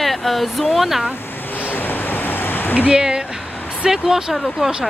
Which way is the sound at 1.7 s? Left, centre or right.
Left.